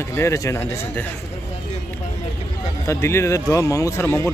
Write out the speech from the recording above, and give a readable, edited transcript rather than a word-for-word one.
ག་འདྲ་རེ་བྱས་ན་འདྲ་བྱས་འདི། ད་ལྡི་ལི་ལ་ད་འགྲོ་བ་མང་པོ་ཚར་མང་པོ།